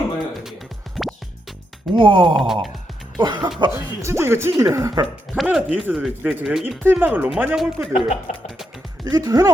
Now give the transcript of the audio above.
많이 이게. 우와. 진짜 이거 찌기네. 카메라 뒤에 있어서 내가 제가 입틀막을 너무 많이 하고 있거든. 이게 되나?